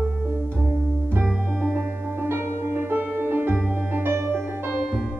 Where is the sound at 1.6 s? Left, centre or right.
Right.